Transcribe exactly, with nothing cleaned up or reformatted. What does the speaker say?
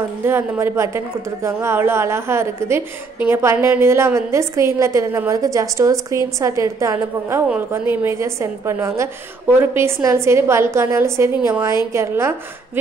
வந்து அந்த மாதிரி பட்டன் கொடுத்துருக்காங்க. அவ்வளோ அழகாக இருக்குது. நீங்கள் பண்ண வேண்டியதெல்லாம் வந்து ஸ்க்ரீனில் தெரியுற மாதிரி ஜஸ்ட் ஒரு ஸ்க்ரீன்ஷாட் எடுத்து அனுப்புங்க. உங்களுக்கு வந்து இமேஜஸ் சென்ட் பண்ணுவாங்க. ஒரு பீஸ்னாலும் சரி, பல்கானாலும் சரி, நீங்கள் வாங்கிக்கிறலாம்.